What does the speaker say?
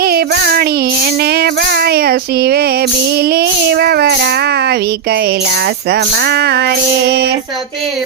પાણી એને પાય, શિવે બીલી વવરાવી કૈલાસ મારે. સતી.